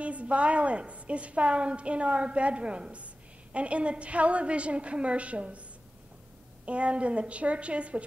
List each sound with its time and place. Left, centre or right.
0.0 s a woman's voice: right
6.6 s a woman's voice: right